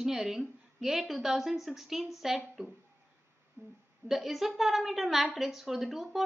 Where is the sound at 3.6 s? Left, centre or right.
Right.